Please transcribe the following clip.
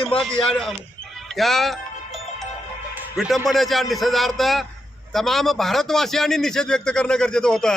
मग या या विटंबनेच्या निषेधार्थ तमाम भारतवासियांनी निषेध व्यक्त करणं गरजेचं होतं.